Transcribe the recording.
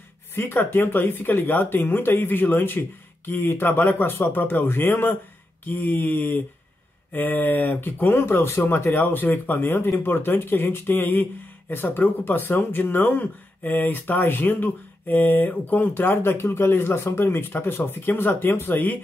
Fica atento aí, fica ligado, tem muito aí vigilante que trabalha com a sua própria algema, que compra o seu material, o seu equipamento. É importante que a gente tenha aí essa preocupação de não estar agindo o contrário daquilo que a legislação permite, tá, pessoal? Fiquemos atentos aí.